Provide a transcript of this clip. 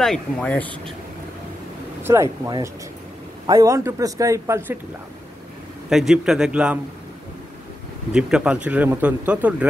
Slight moist, slight moist. I want to prescribe Pulsatilla. তাই জিভটা দেখলাম, জিভটা পালসেটিলার মতন তত।